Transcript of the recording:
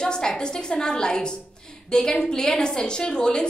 Of statistics in our lives. They can play an essential role in